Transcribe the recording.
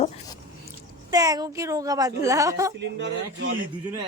দেখো কি রোগা পাতলা। দুজনে।